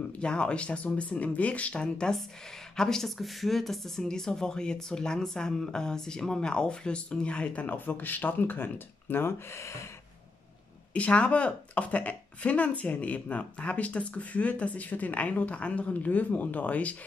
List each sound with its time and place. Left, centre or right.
0.2 s a woman's voice: left
1.8 s speech: left
3.2 s speech: centre; by 9.3 s left
10.9 s a woman's voice: left